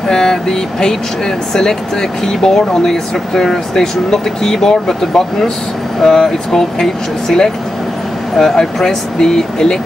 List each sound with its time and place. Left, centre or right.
0.1 s speech: centre